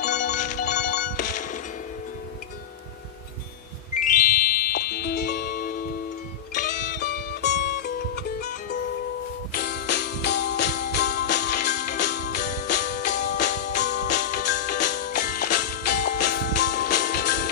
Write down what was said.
(no speech)